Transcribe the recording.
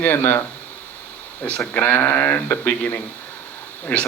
It's a grand beginning. It's.